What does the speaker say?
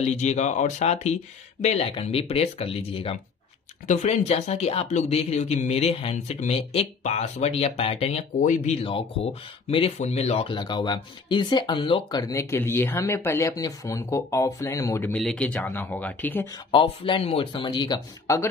लीजिएगा और साथ ही बेल आइकन भी प्रेस कर लीजिएगा। तो फ्रेंड, जैसा कि आप लोग देख रहे हो कि मेरे हैंडसेट में एक पासवर्ड या पैटर्न या कोई भी लॉक हो, मेरे फ़ोन में लॉक लगा हुआ है। इसे अनलॉक करने के लिए हमें पहले अपने फ़ोन को ऑफलाइन मोड में लेके जाना होगा, ठीक है। ऑफलाइन मोड समझिएगा, अगर